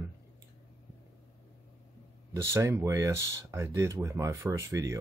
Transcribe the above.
The same way as I did with my first video.